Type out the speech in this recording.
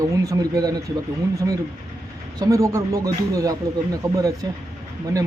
હું ને સમીર ભેગા નથી. બાકી હું ને સમીર વગર વ્લોગ અધૂરો છે આપણો, તમને ખબર જ છે. મને.